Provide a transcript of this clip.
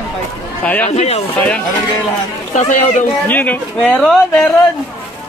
Sayang, sayang. Sasayaw daw. Yun oh. Meron, meron.